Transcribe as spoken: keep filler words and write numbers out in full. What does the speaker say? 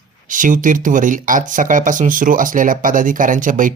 शिवतीर्थवरील आज सकाळपासून सुरू असलेल्या पदाधिकाऱ्यांच्या बैठकीत.